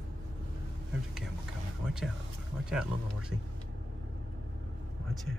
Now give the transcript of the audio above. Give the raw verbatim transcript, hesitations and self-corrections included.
There's a camel coming. Watch out. Watch out, little horsey. Watch out.